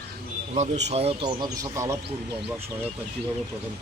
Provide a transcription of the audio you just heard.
ওনাদের সহায়তা, ওনাদের সাথে আলাপ করবো আমরা, সহায়তা কীভাবে প্রদান।